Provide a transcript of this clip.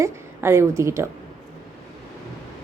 அதை ஊற்றிக்கிட்டோம்.